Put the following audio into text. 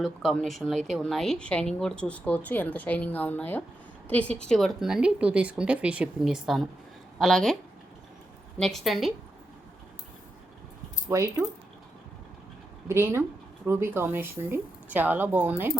కాంబినేషన్లో అయితే ఉన్నాయి. షైనింగ్ కూడా చూసుకోవచ్చు, ఎంత షైనింగ్గా ఉన్నాయో. 360 పడుతుందండి. టూ తీసుకుంటే ఫ్రీ షిప్పింగ్ ఇస్తాను. అలాగే నెక్స్ట్ అండి, white, green, ruby combination అండి. చాలా బాగున్నాయి.